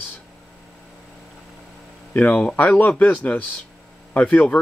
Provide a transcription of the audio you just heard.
You know, I love business. I feel very